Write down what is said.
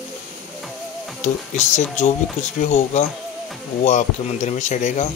तो इससे जो भी कुछ भी होगा वो आपके मंदिर में चढ़ेगा।